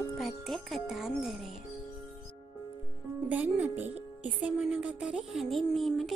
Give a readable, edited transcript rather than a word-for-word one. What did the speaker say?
පද්‍ය කතාන්දරය. දැන් අපි ඉසෙ මොනොගතරි හැඳින්වීමට.